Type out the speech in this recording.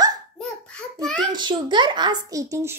No, Papa. Eating sugar? Ask eating.